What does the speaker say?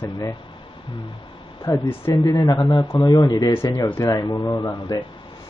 せんね。ただ実戦でね、なかなかこのように冷静には打てないものなので、